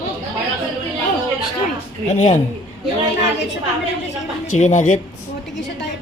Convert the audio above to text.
Ano yan? Yung nuggets sa pamilya. Chicken nuggets? O, tigisa tayo.